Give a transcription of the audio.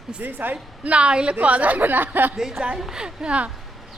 না, এগুলো করা যাবে না। না।